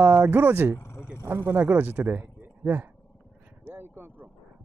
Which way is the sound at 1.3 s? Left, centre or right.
Right.